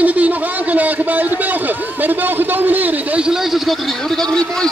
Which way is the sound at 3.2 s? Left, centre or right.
Centre.